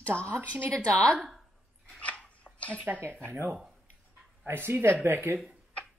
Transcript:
Dog? She made a dog? That's Beckett. I know. I see that, Beckett.